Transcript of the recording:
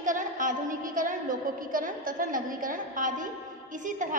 आधुनिकीकरण, लोकोकीकरण तथा नगरीकरण आदि इसी तरह।